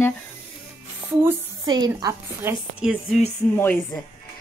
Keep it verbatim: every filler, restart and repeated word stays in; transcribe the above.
Fußzehen abfresst, ihr süßen Mäuse.